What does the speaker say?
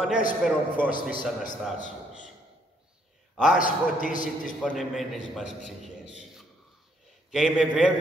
Ανέσπερον φως της Αναστάσεως. Ας φωτίσει τις πονεμένες μας ψυχές. Και είμαι βέβαιος.